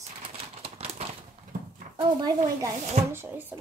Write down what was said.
Oh, by the way, guys, I want to show you something.